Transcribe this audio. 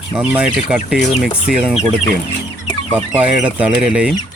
നന്നായിട്ട് കട്ട് ചെയ്ത് മിക്സ് ചെയ്തങ്ങ് കൊടുക്കുകയാണ്. പപ്പായയുടെ തളിരിലയും.